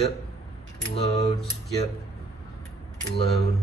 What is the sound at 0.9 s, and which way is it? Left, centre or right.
Speech, centre.